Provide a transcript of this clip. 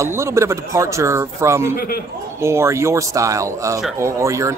A little bit of a departure from more your style of, or your.